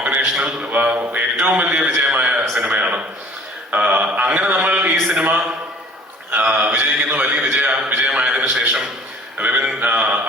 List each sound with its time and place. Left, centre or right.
0.0 s a man's voice: right
2.0 s a sound: centre
2.6 s a man's voice: right